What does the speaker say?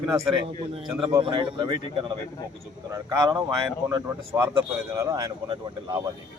సరే చంద్రబాబు నాయుడు ప్రైవేటీకరణ వైపు మొగ్గు చూపుతున్నాడు. కారణం ఆయనకున్నటువంటి స్వార్థ ప్రయోజనాలు, ఆయనకున్నటువంటి లావాదేవీలు.